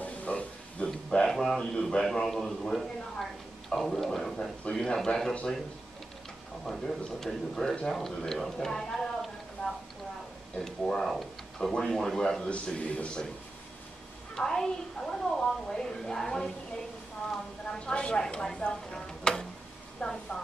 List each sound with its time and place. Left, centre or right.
0.0 s a sound: left
1.2 s a man's voice: centre
6.6 s a man's voice: centre
10.6 s a man's voice: centre
12.4 s a man's voice: left
14.3 s a woman's voice: centre
17.6 s speech: centre
18.2 s chopping: centre
20.0 s a man's voice: centre